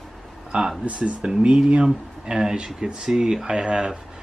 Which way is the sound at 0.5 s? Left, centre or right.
Right.